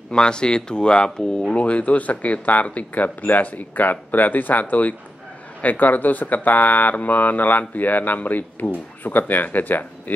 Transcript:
Masih 20 itu sekitar 13 ikat. Berarti satu ekor itu sekitar menelan biaya 6.000 suketnya gajah.